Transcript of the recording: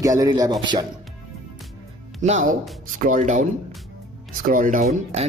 Gallery Lab option. Now scroll down, scroll down and